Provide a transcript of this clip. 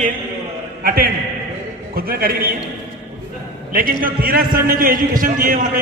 Attend खुद ने करी नहीं है, लेकिन जो धीरज सर ने जो एजुकेशन दी है वहाँ।